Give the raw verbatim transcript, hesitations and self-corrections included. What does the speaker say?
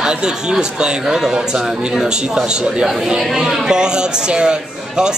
I think he was playing her the whole time, even though she thought she had the upper hand. Paul helped Sarah. Paul.